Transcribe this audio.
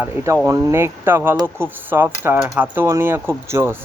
আর এটা অনেকটা ভালো, খুব সফট, আর হাতেও নিয়ে খুব জোস।